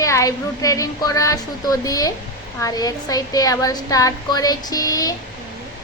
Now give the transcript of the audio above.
Eyebrow trading করা সুতো দিয়ে, আর এক সাইডে আবার স্টার্ট করেছি।